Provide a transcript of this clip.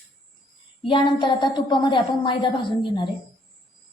यानंतर आता तुपामध्ये आपण मैदा भाजून घेणार आहे.